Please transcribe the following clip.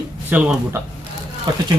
Silver బుట్ట, పట్టు.